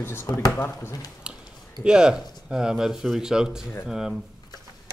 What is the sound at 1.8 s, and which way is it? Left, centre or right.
Speech, centre.